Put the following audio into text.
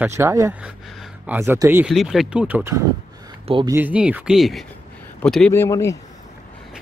Вистачає, а зате їх ліплять тут, от, по об'їзній в Києві. Потрібні вони?